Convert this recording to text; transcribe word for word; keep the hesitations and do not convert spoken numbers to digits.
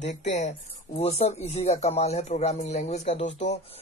देखते हैं वो सब इसी का कमाल है प्रोग्रामिंग लैंग्वेज का दोस्तों।